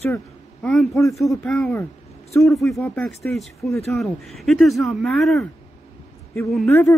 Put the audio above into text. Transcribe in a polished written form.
I'm part of Feel the Power. So what if we fought backstage for the title? It does not matter. It will never